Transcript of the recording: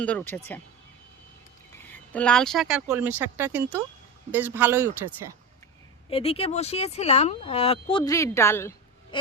সুন্দর উঠেছে। তো লাল শাক আর কলমি শাকটা কিন্তু বেশ ভালোই উঠেছে। এদিকে বসিয়েছিলাম কুদরির ডাল।